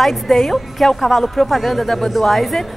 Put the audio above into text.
Clydesdale, que é o cavalo propaganda da Budweiser.